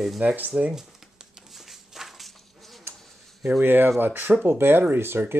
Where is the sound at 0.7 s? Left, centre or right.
Centre.